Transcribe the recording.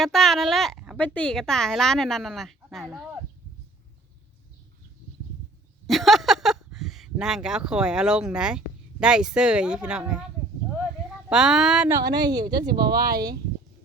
กระต่านั่นแหละ เอาไปตีกระต่าให้ร้านนั่นนั่นน่ะนั่นน่ะ นางก็เอาคอยเอาลงได้ ได้เสยพี่น้องไง ป้าน้องอันเนยหิวจนสิบ่ไหว